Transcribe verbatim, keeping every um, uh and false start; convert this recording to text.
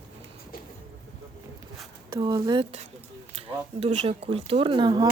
Туалет дуже культурно, гарно.